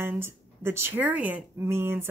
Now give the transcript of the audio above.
And the Chariot means